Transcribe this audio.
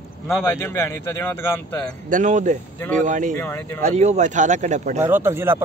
ना भाई, दिन भिवानी तो दिनोद गांव तो है। दनोद, भिवानी। अरे यो भाई थारा कड़े पड़े? रोहतक जिला।